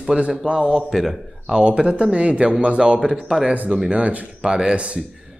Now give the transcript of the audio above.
Por exemplo, a ópera. A ópera também, tem algumas da ópera que parece dominante, que parece.